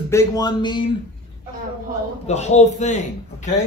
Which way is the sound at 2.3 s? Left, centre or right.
Left.